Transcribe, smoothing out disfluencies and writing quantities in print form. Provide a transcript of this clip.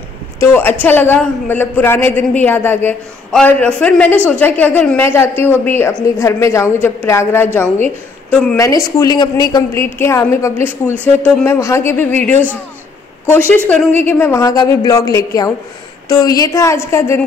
तो अच्छा लगा, मतलब पुराने दिन भी याद आ गए। और फिर मैंने सोचा कि अगर मैं जाती हूँ अभी अपने घर में जाऊँगी, जब प्रयागराज जाऊँगी, तो मैंने स्कूलिंग अपनी कंप्लीट की है army public school से, तो मैं वहाँ के भी वीडियोस कोशिश करूँगी कि मैं वहाँ का भी ब्लॉग लेके आऊँ। तो ये था आज का दिन।